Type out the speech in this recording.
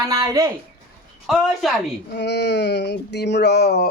নাই দেই। ঐ ছোৱালী। দিম ৰ।